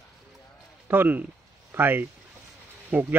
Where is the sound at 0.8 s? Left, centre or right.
Right.